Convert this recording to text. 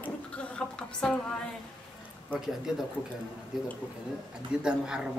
Qabqabsan lahaayeen. Okay, hadiyaddaa ku keenay, hadiyaddan waxaan rabaa.